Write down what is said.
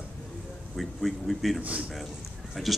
We beat them pretty badly. I just